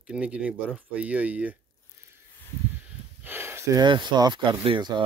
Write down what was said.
کنی کنی برف پئی ہوئی اے۔ تے ایہہ صاف کردے آں سارا۔